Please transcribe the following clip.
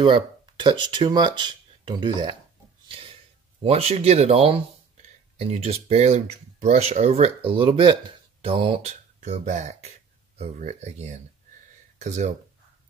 Where I touch too much? Don't do that. Once you get it on and you just barely brush over it a little bit, don't go back over it again, because it'll